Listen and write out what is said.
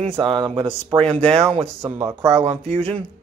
I'm going to spray them down with some Krylon Fusion.